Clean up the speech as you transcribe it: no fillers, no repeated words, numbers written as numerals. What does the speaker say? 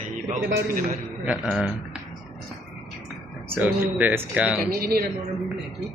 Kedai baru. So kita sekarang Kat ni ramai orang Brunei.